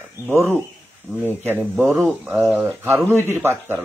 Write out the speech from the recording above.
බොරු, මේ කියන්නේ බොරු කරුණු ඉදිරිපත් කරලා.